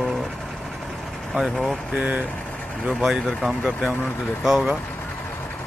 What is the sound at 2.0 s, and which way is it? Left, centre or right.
Speech, right.